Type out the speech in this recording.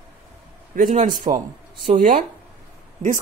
resonance form. So here this